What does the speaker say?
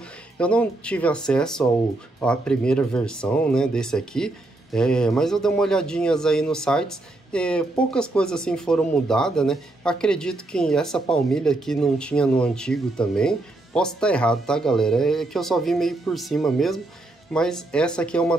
Eu não tive acesso à primeira versão, né, desse aqui, mas eu dei uma olhadinha aí nos sites, poucas coisas assim foram mudadas, né? Acredito que essa palmilha aqui não tinha no antigo também. Posso estar errado, tá, galera? É que eu só vi meio por cima mesmo, mas essa aqui é uma